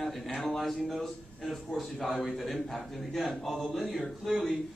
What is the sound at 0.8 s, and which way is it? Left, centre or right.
Speech, centre.